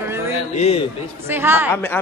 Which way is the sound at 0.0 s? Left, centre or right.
Centre.